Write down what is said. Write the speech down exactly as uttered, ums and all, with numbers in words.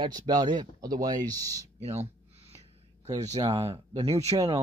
That's about it. Otherwise, you know, 'cause, uh, the new channel.